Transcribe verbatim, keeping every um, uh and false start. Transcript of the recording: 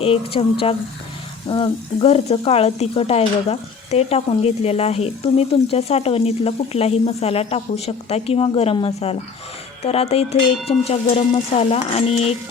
एक चमचा घरचं काळं तिखट आहे बघा, ते टाकून घेतलेलं आहे. तुम्ही तुमच्या साठवणीतला कुठलाही मसाला टाकू शकता किंवा गरम मसाला. तर आता इथं एक चमचा गरम मसाला आणि एक.